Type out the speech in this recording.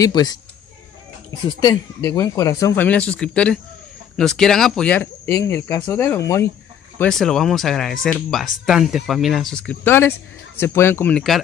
Y pues, si usted de buen corazón, familia, suscriptores, nos quieran apoyar en el caso de Don Moy, pues se lo vamos a agradecer bastante, familia, suscriptores. Se pueden comunicar.